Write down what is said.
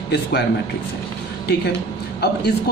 Square matrix है, ठीक है। अब इसको